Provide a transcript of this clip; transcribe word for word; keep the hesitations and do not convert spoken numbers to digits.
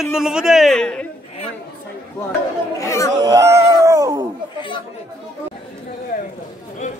Lulu de.